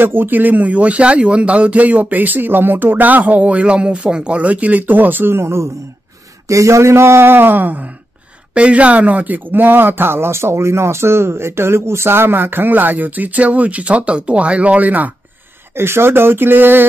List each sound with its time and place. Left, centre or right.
0.0 s speech: right
5.4 s speech: right
6.4 s speech: right
8.5 s speech: right
15.7 s speech: right